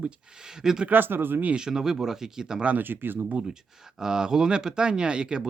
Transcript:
Він прекрасно розуміє, що на виборах, які там рано чи пізно будуть, головне питання, яке буде.